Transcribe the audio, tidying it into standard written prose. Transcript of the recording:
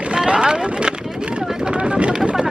Para en medio, le voy a tomar una foto para.